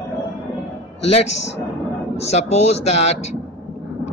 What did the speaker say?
Let's suppose that.